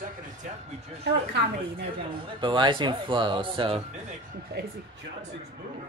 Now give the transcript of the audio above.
How about comedy, no drama? But Rising Flow, so. Crazy.